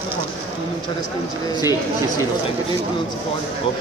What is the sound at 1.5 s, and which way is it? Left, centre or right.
Speech, centre.